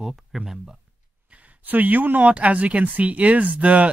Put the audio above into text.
Hope remember. So U naught, as you can see, is the